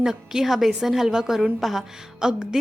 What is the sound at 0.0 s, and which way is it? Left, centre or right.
A woman's voice, centre.